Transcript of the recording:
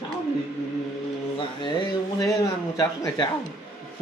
Cháo thì lại cũng thế, ăn cháo suốt ngày cháo.